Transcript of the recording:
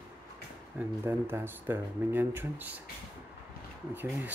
And then that's the main entrance. Okay.